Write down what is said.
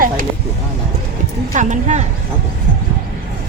ไซส์เล็กอยู่500 3,500 ครับผม